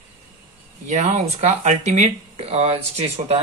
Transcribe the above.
यहाँ उसका ultimate stress होता है।